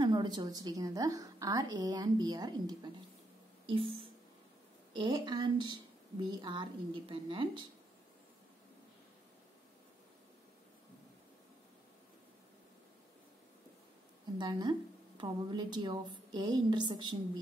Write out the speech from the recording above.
നമ്മളോട് ചോദിച്ചിരിക്കുന്നത് are A and B are independent. If A and B are independent, എന്താണ് probability of A intersection B?